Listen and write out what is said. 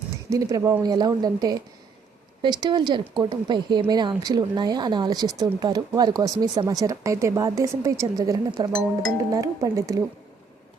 దీని ప్రభావం ఎలా ఉందంటే ఫెస్టివల్ జరుపుకోవడంపై ఏమైనా ఆంక్షలు ఉన్నాయా అని ఆలోచిస్తూ ఉంటారు. వారి కోసం ఈ సమాచారం. అయితే భారతదేశంపై చంద్రగ్రహణ ప్రభావం ఉండదంటున్నారు పండితులు.